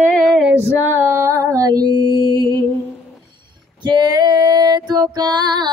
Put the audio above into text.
Ζάλι και το.